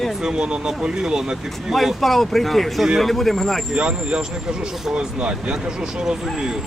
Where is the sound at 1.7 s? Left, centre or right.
Centre.